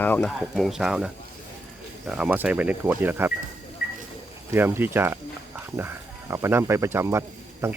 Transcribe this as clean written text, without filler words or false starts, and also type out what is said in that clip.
านะ6 โมงเช้านะ เอามาใส่ไว้ในขวดนี่แหละครับ เตรียมที่จะนะเอาไปนำไปประจำวัด